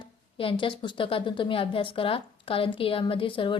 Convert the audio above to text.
यांच्याच पुस्तकातून तुम्ही अभ्यास करा, कारण की यामध्ये सर्व.